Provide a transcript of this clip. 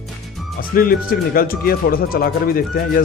असली लिपस्टिक निकल चुकी है, थोड़ा सा चलाकर भी देखते हैं। यस।